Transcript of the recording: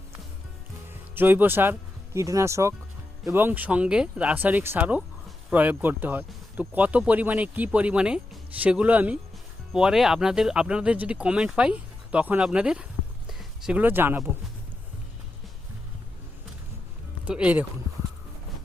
জৈব সার, কীটনাশক এবং সঙ্গে রাসায়নিক সারও প্রয়োগ করতে হয়। তো কত পরিমাণে কি পরিমাণে সেগুলো আমি পরে আপনাদের যদি কমেন্ট পাই তখন আপনাদের সেগুলো জানাবো। তো এই দেখুন।